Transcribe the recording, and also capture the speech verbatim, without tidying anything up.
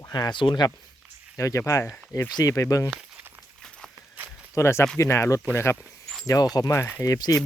ห้าศูนย์ครับ เดี๋ยวจะพา FC ไปเบิ้ง โทรศัพท์อยู่หน้ารถปุ่นนะครับ เดี๋ยวเอาเขอมาให้ FC.